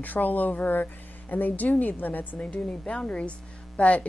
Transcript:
Control over, and they do need limits and they do need boundaries. But